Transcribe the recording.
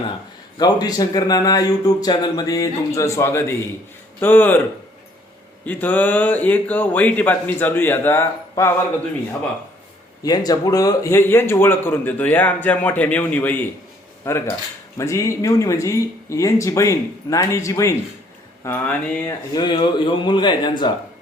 गावठी शंकर नाना यूट्यूब चॅनलमध्ये तुमचं स्वागत आहे. तर इथं एक वाईट बातमी चालू आहे आता. पहा बरं का तुम्ही, हा बा यांच्या पुढं हे यांची ओळख करून देतो. या आमच्या मोठ्या मेवणी बाई आहे बरं का. म्हणजे मेवणी म्हणजे यांची बहीण, नानीची बहीण. आणि ह्यो ह्यो ह्यो मुलगा आहे त्यांचा.